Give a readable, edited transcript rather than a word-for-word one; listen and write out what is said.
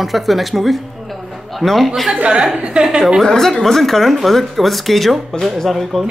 Contract for the next movie? No, no, not No? yet. Was that Karan? Wasn't Karan? Was it Kejo? Is that how you call him?